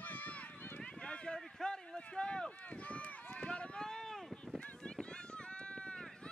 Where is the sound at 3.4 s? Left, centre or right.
Left.